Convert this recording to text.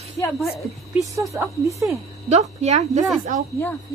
Ja, aber Fish Sauce auch diese. Doch, ja, das ist auch. Ja.